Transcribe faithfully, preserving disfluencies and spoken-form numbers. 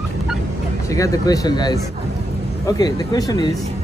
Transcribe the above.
She got the question, guys. Okay, the question is.